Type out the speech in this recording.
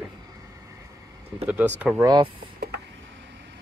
Take the dust cover off.